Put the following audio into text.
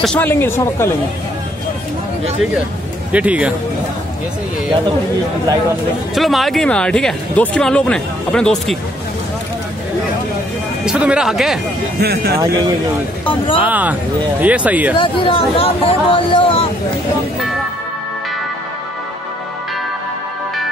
चश्मा लेंगे, चश्मा पक्का लेंगे। ये ठीक है, ये ठीक है, ये सही है। या तो लाइट वाला। चलो मार की मार, ठीक है, दोस्त की मान लो, अपने दोस्त की। इसमें तो मेरा हक है। हाँ ये सही है। राम राम नहीं बोल लो आप।